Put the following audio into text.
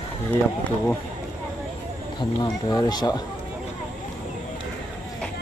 དེ་ཡག་པོ་འདུག་ཐ་ན་འགྲོ་ཡ་རེད་ཤག།